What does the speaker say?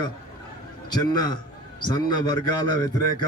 చిన్న సన్న వర్గాల వ్యతిరేక.